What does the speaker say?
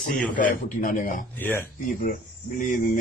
Put our foot inna dem. Yeah. People, believe me,